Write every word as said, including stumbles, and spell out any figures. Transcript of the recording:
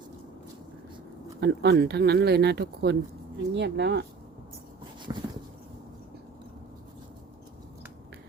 อ่อนๆทั้งนั้นเลยนะทุกคนเงียบแล้วอะ